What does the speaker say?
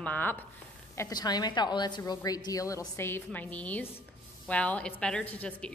Mop. At the time I thought, oh, that's a real great deal. It'll save my knees. Well, it's better to just get